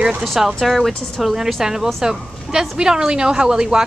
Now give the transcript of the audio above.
At the shelter, which is totally understandable. So we don't really know how well he walks.